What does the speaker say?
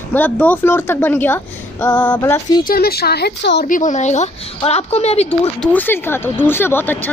मतलब 2 फ्लोर तक बन गया। मतलब फ्यूचर में शायद से और भी बनाएगा। और आपको मैं अभी दूर दूर से दिखाता हूँ, दूर से बहुत अच्छा।